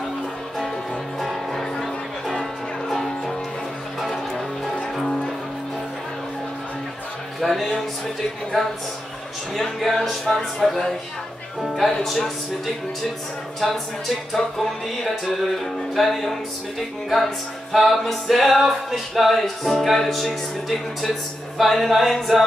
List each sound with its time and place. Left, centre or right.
1.2 s music: centre
2.9 s music: centre
5.0 s music: centre
7.3 s music: centre
11.8 s speech: centre
13.6 s music: centre
17.7 s music: centre